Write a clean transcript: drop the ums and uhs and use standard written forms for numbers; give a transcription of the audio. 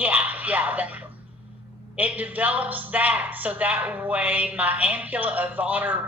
Yeah, it develops that, so that way my ampulla of Vater